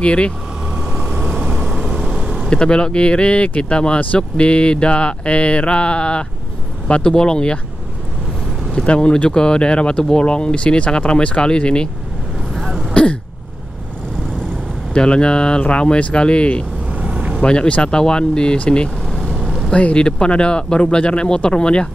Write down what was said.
Kiri. Kita belok kiri, kita masuk di daerah Batu Bolong ya. Kita menuju ke daerah Batu Bolong. Di sini sangat ramai sekali sini. Jalannya ramai sekali. Banyak wisatawan di sini. Di depan ada baru belajar naik motor teman ya.